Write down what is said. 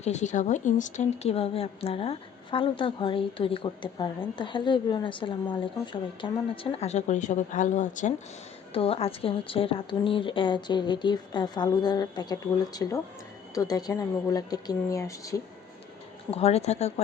শিখাবো ইনস্ট্যান্ট কীভাবে আপনারা ফালুদা ঘরেই তৈরি করতে পারবেন। তো হ্যালো এভরিওয়ান, আসসালামু আলাইকুম। সবাই কেমন আছেন? আশা করি সবাই ভালো আছেন। তো আজকে হচ্ছে রাঁধুনির যে রেডি ফালুদার প্যাকেটগুলো ছিল, তো দেখেন আমি ওগুলো একটা কিনে নিয়ে আসছি। ঘরে থাকা।